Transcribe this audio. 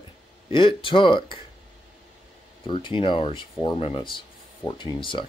It took 13 hours, 4 minutes, 14 seconds.